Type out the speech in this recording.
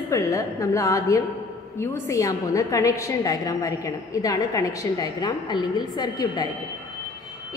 പ്രിൻസിപ്പിളിൽ നമ്മൾ ആദ്യം യൂസ് ചെയ്യാൻ പോകുന്ന കണക്ഷൻ ഡയഗ്രാം വരയ്ക്കണം. ഇതാണ് കണക്ഷൻ ഡയഗ്രാം അല്ലെങ്കിൽ സർക്യൂട്ട് ഡയഗ്രാം.